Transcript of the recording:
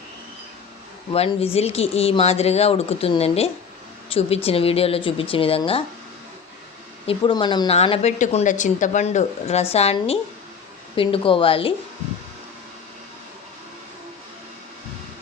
One విజిల్కి ఈ మాదిరిగా ఉడుకుతుందండి, చూపించిన వీడియోలో చూపించిన విధంగా. ఇప్పుడు మనం నానబెట్టుకున్న చింతపండు రసాన్ని పిండుకోవాలి.